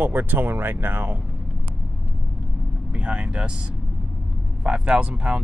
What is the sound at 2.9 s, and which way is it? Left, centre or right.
Speech, right.